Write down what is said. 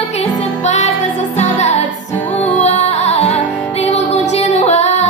O que você faz com essa saudade sua? Nem vou continuar.